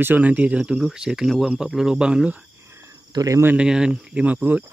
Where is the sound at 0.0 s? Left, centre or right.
Right.